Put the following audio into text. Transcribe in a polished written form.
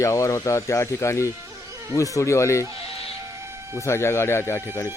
आवार होता. त्या ठिकाणी ऊस तोडीवाले ऊसाच्या गाड्या त्या ठिकाणी.